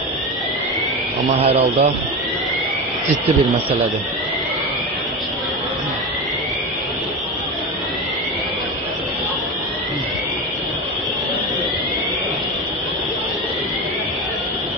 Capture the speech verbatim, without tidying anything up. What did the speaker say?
Amma hər halda ciddi bir məsələdir.